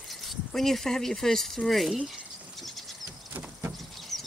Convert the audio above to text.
When you have your first three,